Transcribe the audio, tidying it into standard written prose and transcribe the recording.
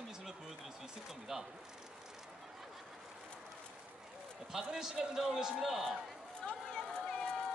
미소를 보여드릴 수 있을 겁니다. 박은혜 씨가 등장하고 계십니다. 너무 예쁘세요.